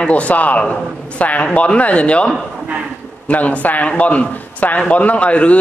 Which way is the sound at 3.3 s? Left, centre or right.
Left.